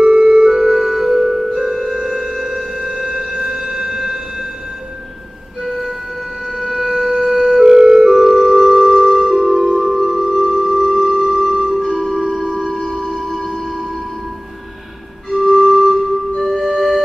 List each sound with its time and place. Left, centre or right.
0.0 s music: centre
2.4 s a sound: centre
5.6 s music: centre
7.6 s music: centre
8.1 s music: centre
11.1 s music: centre
15.2 s music: centre